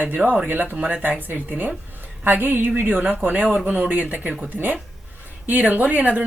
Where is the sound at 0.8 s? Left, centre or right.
Right.